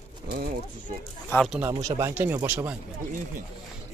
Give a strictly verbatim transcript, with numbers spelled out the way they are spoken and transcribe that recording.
Ha, o'ttiz uch. Fortunami o'sha bankmi yo boshqa bankmi? Bu Infin.